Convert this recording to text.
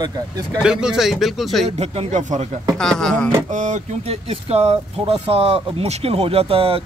है इसका, बिल्कुल सही, बिल्कुल सही। ढक्कन का फर्क है। हाँ, तो हम क्योंकि इसका थोड़ा सा मुश्किल हो जाता है।